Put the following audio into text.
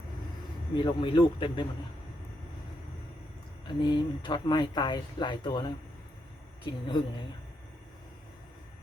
มีลงมีลูกเต็มไปหมดนะ อันนี้มันช็อตไหม้ตายหลายตัวแล้ว กลิ่นหึ่งเลย